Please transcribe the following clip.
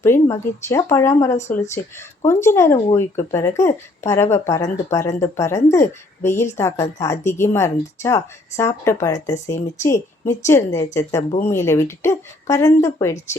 அப்படின்னு மகிழ்ச்சியாக பழாமரம் சொல்லுச்சு. கொஞ்ச நேரம் ஓய்வுக்கு பிறகு பறவை பறந்து பறந்து பறந்து வெயில் தாக்கம் அதிகமாக இருந்துச்சா, சாப்பிட்ட பழத்தை சேமித்து மிச்சம் இருந்த எச்சத்தை பூமியில் விட்டுட்டு பறந்து போயிடுச்சு.